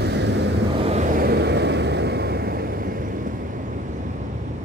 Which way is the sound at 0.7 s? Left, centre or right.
Right.